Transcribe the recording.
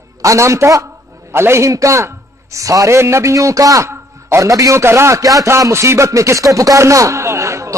अनअमता अलैहिम का, सारे नबियों का। और नबियों का राह क्या था? मुसीबत में किसको पुकारना? तो।